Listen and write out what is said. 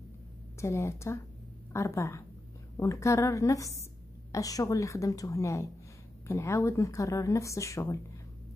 3 4، ونكرر نفس الشغل اللي خدمته هنايا، كنعاود نكرر نفس الشغل.